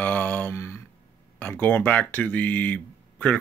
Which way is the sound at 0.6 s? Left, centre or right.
Left.